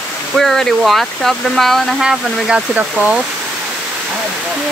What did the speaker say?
We already walked up the mile and a half and we got to the falls.